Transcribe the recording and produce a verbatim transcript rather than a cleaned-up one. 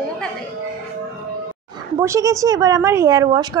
বসে গেছি এবার আমার হেয়ার ওয়াশ।